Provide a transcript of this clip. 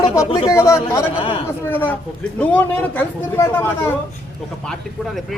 పబ్లికే కదా, కార్యకర్తల కోసమే కదా. నువ్వు నేను కలిసి తిరుగుతాం కదా. ఒక పార్టీ కూడా.